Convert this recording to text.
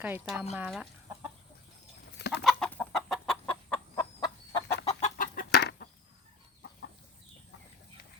ไก่ตามมาละ